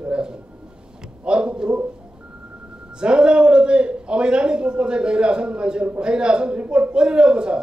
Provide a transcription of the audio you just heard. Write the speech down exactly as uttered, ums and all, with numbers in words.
गरेका छौँ। अर्को कुरो, जहाँ जहाँबाट चाहिँ अवैधानिक रूपमा चाहिँ गइरहेछन् मान्छेहरू, पठाइरहेछन्, रिपोर्ट परिरहेको छ।